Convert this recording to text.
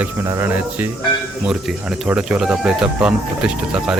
लक्ष्मीनारायणाची मूर्ती आणि थोड्याच वेळात आपल्या इथं प्राणप्रतिष्ठेचा कार्य.